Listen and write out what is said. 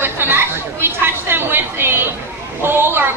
With a mesh, we touch them with a pole or a